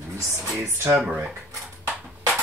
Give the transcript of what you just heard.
Use is turmeric.